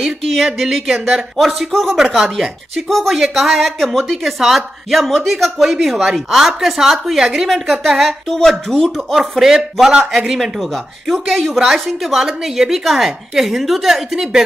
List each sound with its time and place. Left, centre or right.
0.5 s a woman's voice: centre
10.4 s a woman's voice: centre